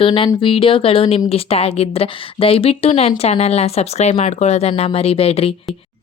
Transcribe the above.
ನನ್ನ ವೀಡಿಯೋಗಳು ನಿಮ್ಗೆ ಇಷ್ಟ ಆಗಿದ್ರೆ ದಯವಿಟ್ಟು ನನ್ನ ಚಾನಲ್ನ ಸಬ್ಸ್ಕ್ರೈಬ್ ಮಾಡ್ಕೊಳ್ಳೋದನ್ನು ಮರಿಬೇಡ್ರಿ.